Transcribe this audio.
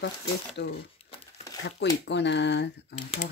밖에 또 갖고 있거나 더.